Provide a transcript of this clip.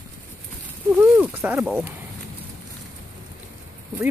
Woohoo! Excitable.